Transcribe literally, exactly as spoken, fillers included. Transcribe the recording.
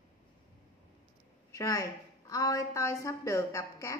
Rồi, ôi tôi sắp được gặp các.